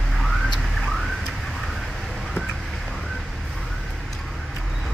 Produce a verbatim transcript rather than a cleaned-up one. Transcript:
(no speech)